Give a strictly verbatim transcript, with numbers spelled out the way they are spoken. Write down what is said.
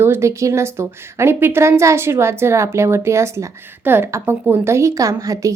दोष देखील नसतो आणि पितरांचा आशीर्वाद जर आपल्यावरती असला तर आपण कोणतंही काम हाती.